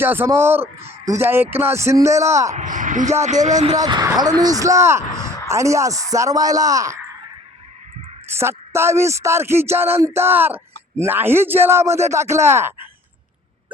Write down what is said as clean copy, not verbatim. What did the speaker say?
समोर तुझ्या एकनाथ शिंदेला, तुझ्या देवेंद्र फडणवीसला आणि या सर्वायला 27 तारखेच्या नंतर नाही जेलामध्ये टाकला.